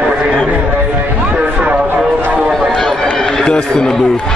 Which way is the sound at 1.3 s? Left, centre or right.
Right.